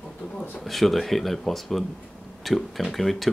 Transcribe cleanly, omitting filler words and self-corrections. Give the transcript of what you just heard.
Show the head like possible. Tilt, can we tilt?